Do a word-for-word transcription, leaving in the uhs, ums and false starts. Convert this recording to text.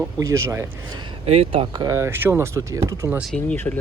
Уїжджає. І так, е, що у нас тут є? Тут у нас є ніша для.